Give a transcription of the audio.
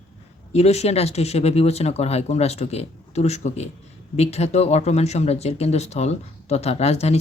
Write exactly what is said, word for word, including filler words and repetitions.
Eurasian রাষ্ট্র হিসেবে বিবেচনা করা হয় কোন রাষ্ট্রকে? তুরস্ককে। বিখ্যাত অটোম্যান সাম্রাজ্যের কেন্দ্রস্থল তথা রাজধানী।